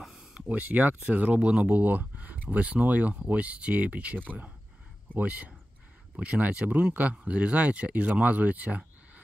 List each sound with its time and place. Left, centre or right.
0.3 s speech: right